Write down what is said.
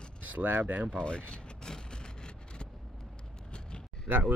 Slabbed and polished. That was